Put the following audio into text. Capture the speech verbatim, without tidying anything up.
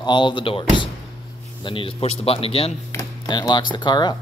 All of the doors. Then you just push the button again and it locks the car up.